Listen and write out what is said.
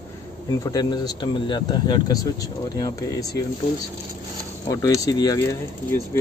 Infotainment system मिल जाता है, hazard का स्विच, और यहाँ पे AC controls, auto AC दिया गया है, USB।